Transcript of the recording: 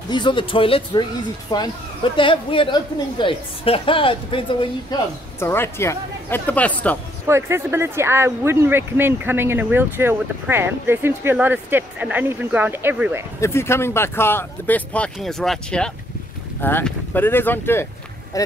These are the toilets, very easy to find, but they have weird opening dates. It depends on when you come. It's right here at the bus stop. For accessibility, I wouldn't recommend coming in a wheelchair with a pram. There seems to be a lot of steps and uneven ground everywhere. If you're coming by car, the best parking is right here, but it is on dirt. And